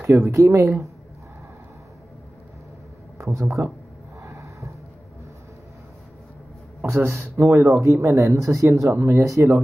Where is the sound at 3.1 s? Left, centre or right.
Right.